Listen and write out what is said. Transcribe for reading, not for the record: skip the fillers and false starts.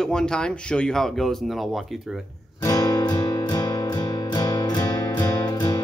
It one time, show you how it goes, and then I'll walk you through it.